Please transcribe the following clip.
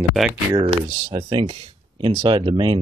The back gear is, I think, inside the main